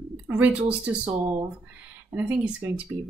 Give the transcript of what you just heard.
riddles to solve. And I think it's going to be